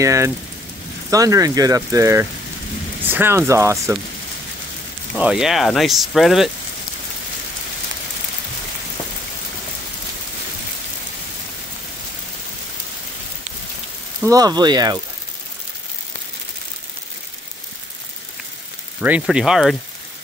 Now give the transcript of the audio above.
End. Thundering good up there. Sounds awesome. Oh yeah, nice spread of it. Lovely out. Rained pretty hard.